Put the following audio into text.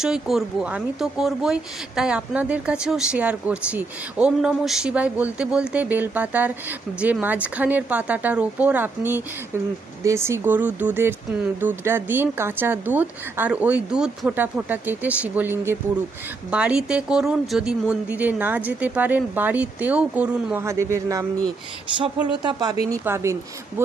করব, আমি তো করবই, তাই আপনাদের কাছেও শেয়ার করছি। ওম নমঃ শিবায় বলতে বলতে বেলপাতার যে মাঝখানের পাতাটার ওপর আপনি দেশি গরুর দুধটা দিন, কাঁচা দুধ, আর ওই দুধ ফোঁটা ফোঁটা কেটে শিবলিঙ্গে পড়ুক। বাড়িতে করুন, যদি মন্দিরে না যেতে পারেন বাড়িতেও করুন মহাদেবের নাম নিয়ে, সফলতা পাবেনই পাবেন।